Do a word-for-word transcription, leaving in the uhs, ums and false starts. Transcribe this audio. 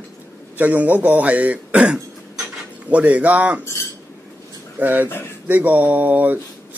就用嗰個係我哋而家誒呢個。